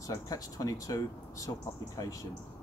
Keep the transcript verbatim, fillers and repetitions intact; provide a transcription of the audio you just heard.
So Catch twenty-two, self-publication.